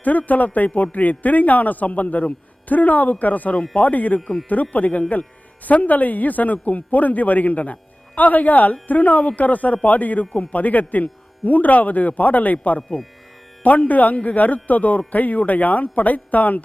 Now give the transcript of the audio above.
திருத்தலத்தை போற்றி திருஞான சம்பந்தரும் திருநாவுக்கரசரும் பாடியிருக்கும் திருப்பதிகங்கள் செந்தலை ஈசனுக்கும் பொருந்தி வருகின்றன. ஆகையால் திருநாவுக்கரசர் பாடியிருக்கும் பதிகத்தின் மூன்றாவது பாடலை பார்ப்போம். பண்டு அங்கு அறுத்ததோர் கையுடையான் படைத்தான்.